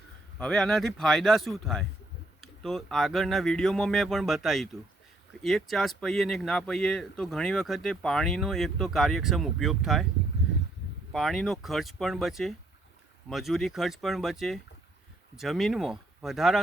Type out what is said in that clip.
હવે આનાથી ફાયદા શું થાય? તો આગળના વિડીયોમાં મેં પણ બતાવ્યું હતું કે એક ચાસ પહીએ ને એક ના પહીએ તો ઘણી વખતે પાણીનો એક તો કાર્યક્ષમ ઉપયોગ થાય, પાણીનો ખર્ચ પણ બચે, મજૂરી ખર્ચ પણ બચે, જમીનમાં વધારા.